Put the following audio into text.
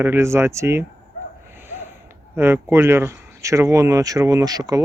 Реалізації. Колір червоно-червоно-шоколадний.